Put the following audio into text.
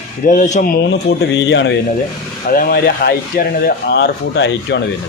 ഇത് ഏകദേശം 3 ഫൂട്ട് വീതിയാണ് വരുന്നത്. അതേമാതിരി ഹൈറ്റ് പറയുന്നത് 6 ഫൂട്ട് ഹൈറ്റുമാണ് വരുന്നത്.